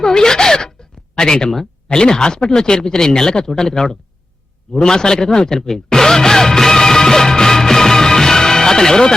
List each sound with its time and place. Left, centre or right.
0.0 s a sound: centre
1.9 s speech: left
4.7 s music: left